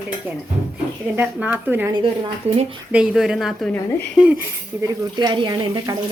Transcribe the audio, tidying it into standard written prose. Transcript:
ഇരിക്കുകയാണ്. ഇതിന്റെ നാത്തൂനാണ്, ഇതൊരു നാത്തൂന്, ഇതൊരു നാത്തൂനാണ്, ഇതൊരു കൂട്ടുകാരിയാണ് എന്റെ കടയിൽ.